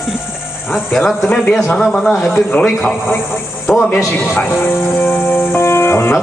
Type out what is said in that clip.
હા, પેલા તમે બે સાના માના હેપી રળી ખાઓ તો મેસિંગ થાય. હવે.